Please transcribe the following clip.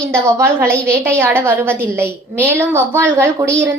இந்த வௌவால்களை வேட்டையாட வருவதில்லை. மேலும் வௌவால்கள் குடியிருந்த.